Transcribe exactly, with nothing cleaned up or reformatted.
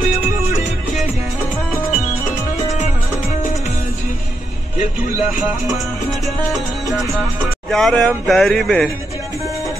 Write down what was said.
ये दुल्हा महाराज। जा रहे हैं हम डायरी में।